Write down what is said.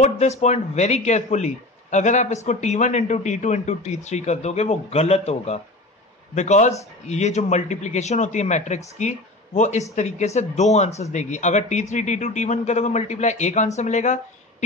Note this point very carefully, अगर आप इसको T1 into T2 into T3 कर दोगे वो गलत होगा, because ये जो मल्टीप्लिकेशन होती है मैट्रिक्स की वो इस तरीके से दो आंसर्स देगी। अगर T3 T2 T1 करोगे मल्टीप्लाई एक आंसर मिलेगा,